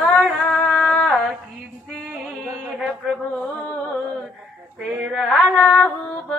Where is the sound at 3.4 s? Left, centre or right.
Centre.